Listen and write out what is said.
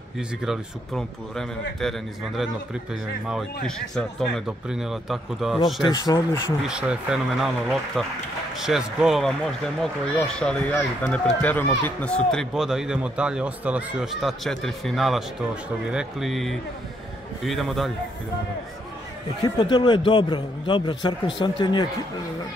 Izigrali su u prvom poluvremenu, teren izvanredno pripremljen, malo i kišica tome doprinela, tako da Lopta išla odlično. Išla je fenomenalno lopta, 6 golova, možda je moglo još, ali ajde, da ne preterujemo, bitna su 3 boda, idemo dalje, ostala su još ta 4 finala, što bi rekli, i idemo dalje, idemo dalje. Ekipa deluje dobro, dobro, Car Konstantin je